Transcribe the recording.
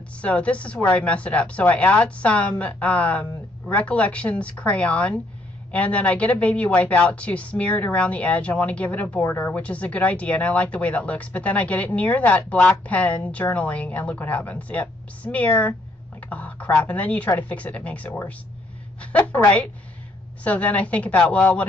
So this is where I mess it up. So I add some Recollections crayon, and then I get a baby wipe out to smear it around the edge. I want to give it a border, which is a good idea, and I like the way that looks. But then I get it near that black pen journaling, and look what happens. Yep, smear. Like, oh, crap. And then you try to fix it, it makes it worse, right? So then I think about, well, what